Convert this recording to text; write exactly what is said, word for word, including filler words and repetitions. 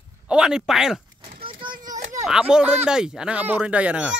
អូអានេះប៉ែលអាបុលរុញដីអាហ្នឹងអាបុលរុញដីអាហ្នឹង។